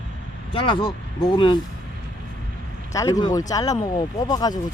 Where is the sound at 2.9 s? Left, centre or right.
Centre.